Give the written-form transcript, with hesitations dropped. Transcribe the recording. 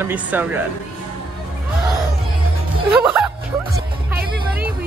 Gonna be so good. Hi everybody, we